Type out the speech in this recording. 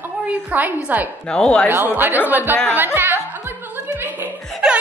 Oh, are you crying? He's like, no, I just woke up from a nap. I'm like, but look at me. Yeah,